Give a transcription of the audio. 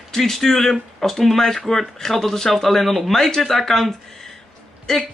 Tweet sturen. Als Tom bij mij scoort, geldt dat hetzelfde alleen dan op mijn Twitter account. Ik